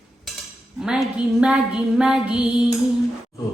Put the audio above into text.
Maggi Maggi Maggi.